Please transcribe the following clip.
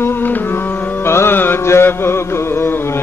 বাজাবো।